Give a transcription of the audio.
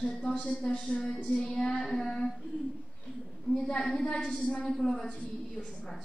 Że to się też dzieje. Nie dajcie się zmanipulować i oszukać.